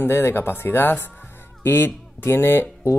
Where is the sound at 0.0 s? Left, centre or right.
Left.